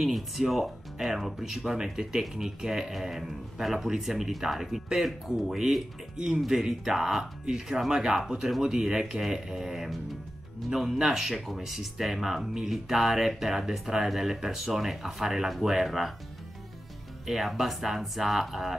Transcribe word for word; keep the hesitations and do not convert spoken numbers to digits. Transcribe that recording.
All'inizio erano principalmente tecniche ehm, per la polizia militare, quindi, per cui in verità il Krav Maga potremmo dire che ehm, non nasce come sistema militare per addestrare delle persone a fare la guerra, è abbastanza eh,